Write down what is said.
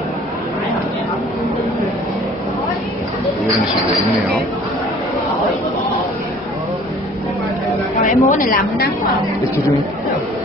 이런 식으로 있네요. Rồi em mua cái này làm nắng quá. 이렇게 좀.